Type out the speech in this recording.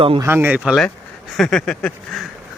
ৰংহাং এইফালে।